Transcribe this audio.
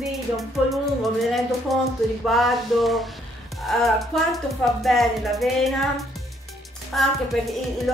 Video un po' lungo, mi rendo conto riguardo quanto fa bene l'avena, anche perché.